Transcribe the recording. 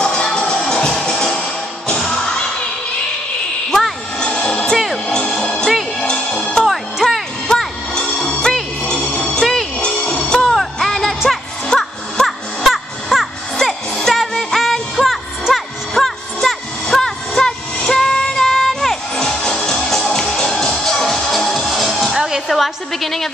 1, 2, 3, 4, turn, 1, freeze, 3, 4, and a chest, pop, pop, pop, pop, 6, 7, and cross, touch, cross, touch, cross, touch, turn and hit. Okay, so watch the beginning of